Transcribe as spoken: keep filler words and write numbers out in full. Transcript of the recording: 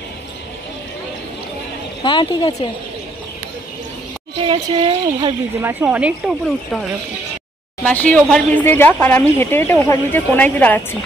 হ্যাঁ ঠিক আছে, ঠিক আছে। ওভারব্রিজে মাসি অনেকটা উপরে উঠতে হবে। মাসি ওভারব্রিজ দিয়ে যাক, আর আমি হেঁটে হেঁটে ওভারব্রিজে কোনায় গিয়ে দাঁড়াচ্ছি।